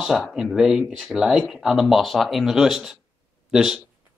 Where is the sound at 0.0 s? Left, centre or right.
Centre.